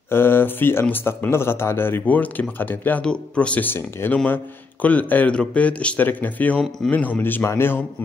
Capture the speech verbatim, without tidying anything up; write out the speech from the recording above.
في المستقبل. نضغط على report، كما قاعدين تلاحظوا processing. هذوما كل airdrop ات اشتركنا فيهم، منهم اللي جمعناهم.